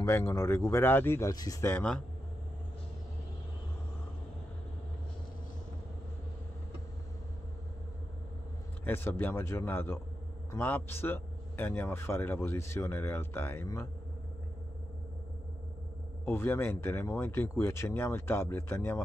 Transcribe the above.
Vengono recuperati dal sistema. Adesso abbiamo aggiornato Maps e andiamo a fare la posizione real time. Ovviamente nel momento in cui accendiamo il tablet, andiamo a